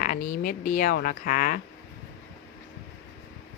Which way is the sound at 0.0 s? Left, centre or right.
Left.